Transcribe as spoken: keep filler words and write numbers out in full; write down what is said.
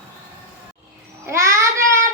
Radha.